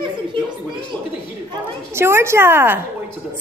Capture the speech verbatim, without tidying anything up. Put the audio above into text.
Georgia.